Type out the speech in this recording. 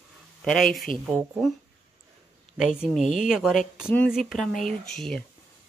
Pera aí, filho. Pouco. 10:30 e agora é 15 para meio-dia.